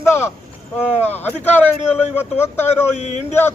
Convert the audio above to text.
ಅಧಿಕಾರ ಹಿಡಿಯಲು ಇವತ್ತು ಹೋಗ್ತಾ ಇರೋ ಈ ಇಂಡಿಯಾ.